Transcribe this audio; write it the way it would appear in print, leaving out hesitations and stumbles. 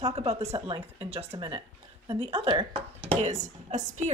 Talk about this at length in just a minute. And the other is a spear.